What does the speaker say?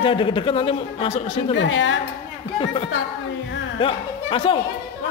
Jangan deket-deket nanti masuk ke situ loh. Ya. Yuk, langsung.